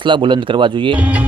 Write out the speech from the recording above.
બુલંદ કરવા જોઈએ.